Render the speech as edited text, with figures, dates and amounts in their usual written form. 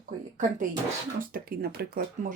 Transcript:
Такий контейнер. Ось такий, наприклад, може.